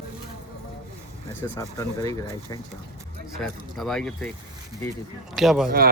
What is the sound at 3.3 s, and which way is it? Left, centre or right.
Speech, centre.